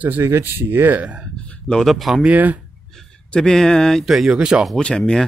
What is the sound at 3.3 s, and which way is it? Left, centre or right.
Speech, centre.